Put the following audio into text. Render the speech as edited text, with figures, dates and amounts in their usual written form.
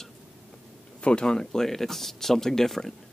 Photonic Blade. It's something different.